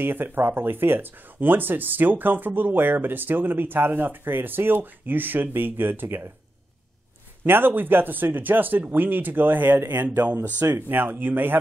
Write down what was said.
If it properly fits. Once it's still comfortable to wear, but it's still going to be tight enough to create a seal, you should be good to go. Now that we've got the suit adjusted, we need to go ahead and don the suit. Now, you may have